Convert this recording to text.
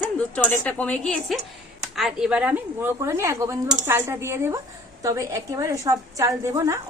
দুধটা অনেকটা কমে গিয়েছে। আর এবারে আমি গুঁড়ো করে নিয়ে গোবিন্দভোগ চালটা দিয়ে দেবো। তবে একেবারে সব চাল দেবো না,